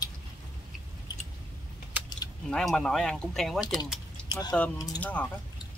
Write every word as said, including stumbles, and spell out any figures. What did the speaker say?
Nãy ông bà nội ăn cũng khen quá chừng, nó tôm nó ngọt á.